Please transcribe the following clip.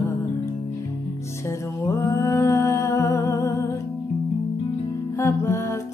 Said the world about.